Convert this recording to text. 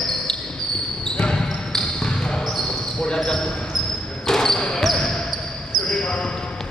Bola jatuh.